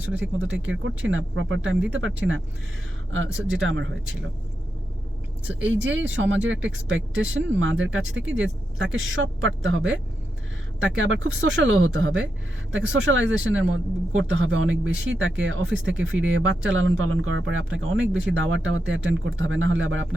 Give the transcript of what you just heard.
আসলে ঠিকমতো take care করছি না, প্রপার টাইম দিতে পারছি না, যেটা আমার হয়েছিল। সো এই যে সমাজের একটা এক্সপেকটেশন মাদের কাছ থেকে যে তাকে সব পারতে হবে, তাকে আবার খুব সোশ্যালও হতে হবে, তাকে সোশ্যালাইজেশনের করতে হবে অনেক বেশি, তাকে অফিস থেকে ফিরে বাচ্চা লালন পালন করার পরে আপনাকে অনেক বেশি দাওয়াত টাওয়াতে অ্যাটেন্ড করতে হবে, না হলে আবার আপনার